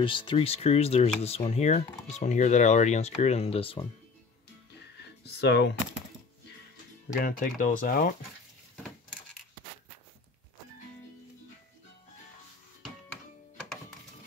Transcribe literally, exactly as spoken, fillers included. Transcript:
There's three screws. There's this one here, this one here that I already unscrewed, and this one. So we're gonna take those out.